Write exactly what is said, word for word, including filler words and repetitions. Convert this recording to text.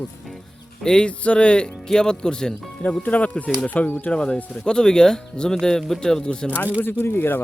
এই চরে কি আবাদ করছেন? এটা ভুট্টার আবাদ করছি, এগুলো সবই ভুট্টার আবাদ হয়েছে। কত বিঘা জমিতে ভুট্টার আবাদ করছেন? আমি করছি কুড়ি বিঘার আবাদ।